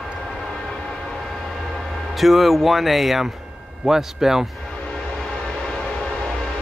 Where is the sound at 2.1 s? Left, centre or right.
Centre.